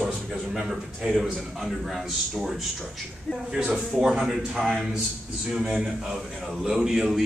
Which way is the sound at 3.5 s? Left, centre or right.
Centre.